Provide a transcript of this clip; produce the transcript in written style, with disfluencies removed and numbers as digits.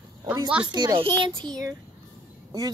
All these mosquitoes. My hands here. You're